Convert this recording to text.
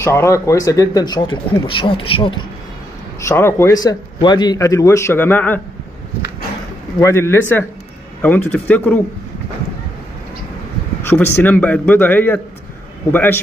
شعرها كويسة جدا، شاطر كوبر، شاطر شاطر، شعرها كويسة. وادي الوش يا جماعة، وادي اللثة لو انتوا تفتكروا. شوف السنان بقت بيضة اهيت وبقاش.